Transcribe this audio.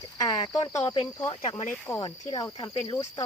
ต้นตอเป็นเพาะจากเมล็ดก่อนที่เราทำเป็น root